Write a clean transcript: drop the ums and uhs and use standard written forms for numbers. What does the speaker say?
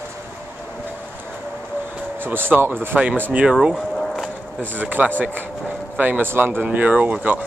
So we'll start with the famous mural. This is a classic, famous London mural. We've got